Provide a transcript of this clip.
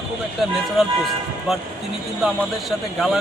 খুব একটা natural process, but তিনি কিন্তু আমাদের সাথে গালা।